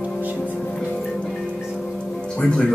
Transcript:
We believe.